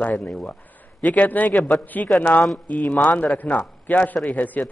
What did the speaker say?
ज़ाहिर नहीं हुआ। ये कहते हैं कि बच्ची का नाम ईमान रखना क्या शरई हैसियत?